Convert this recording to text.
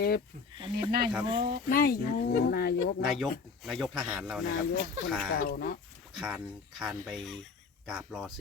อันนี้นายก นายก นายก นายกทหารเรานะครับ นายกคนเก่าเนาะ คานไปกราบรอ